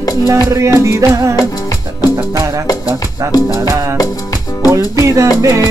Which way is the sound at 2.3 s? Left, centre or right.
Right.